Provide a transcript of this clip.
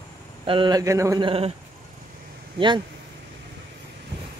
Talaga naman na. Yan.